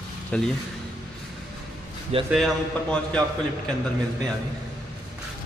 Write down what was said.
चलिए जैसे हम ऊपर पहुंच के आपको लिफ्ट के अंदर मिलते हैं अभी।